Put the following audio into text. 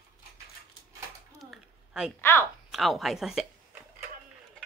はい。青。青、はい、さして。